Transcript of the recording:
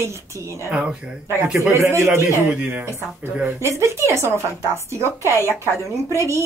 Sveltine. Ah, ok. Perché poi Ragazzi, le prendi l'abitudine. Esatto. Ok. Le sveltine sono fantastiche, ok? Accade un imprevisto.